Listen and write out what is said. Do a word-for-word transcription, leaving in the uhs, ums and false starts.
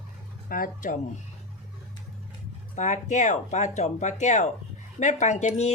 ปลาจ่อม ปลาแก้ว ปลาจ่อมปลาแก้ว แม่ปังจะมี